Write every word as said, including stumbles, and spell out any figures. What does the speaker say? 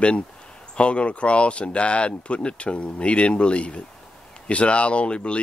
Been hung on a cross and died and put in a tomb. He didn't believe it. He said, I'll only believe.